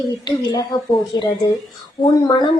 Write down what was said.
விட்டு விலகப் போகிறது. உன் மனம்.